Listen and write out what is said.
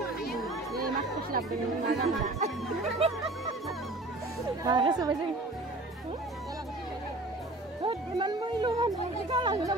मा खसे लाबोदों मा जागोन दा गाखोसोबाय जों। इमान मैल'बान गालाङो।